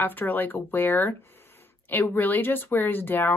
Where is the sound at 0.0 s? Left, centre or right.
Left.